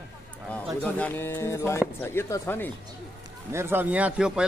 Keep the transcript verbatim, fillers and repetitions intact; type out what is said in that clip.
उता जाने लाइन छ, यता छ नि। मेरो सब यहाँ थियो पहिला।